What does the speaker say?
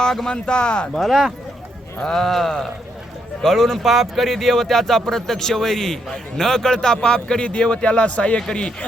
वाघ म्हणतात. बोला. हा. कळून पाप करी देव त्याचा प्रत्यक्ष वैरी, न कळता पाप करी देव त्याला सहाय्य करी.